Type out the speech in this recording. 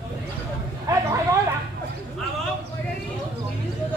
Ê, còn hai gói nè.